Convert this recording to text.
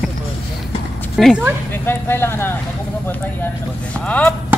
Ni. Try lang na. Pag mo try yan. Up.